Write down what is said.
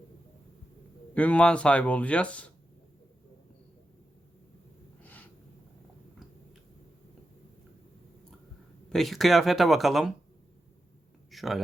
Ünvan sahibi olacağız. Peki kıyafete bakalım. Şöyle.